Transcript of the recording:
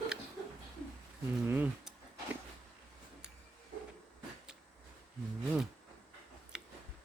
อืม อืม